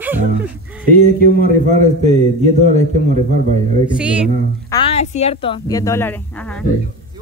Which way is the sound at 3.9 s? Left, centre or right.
Centre.